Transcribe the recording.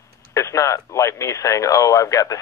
It's not like me saying, oh, I've got the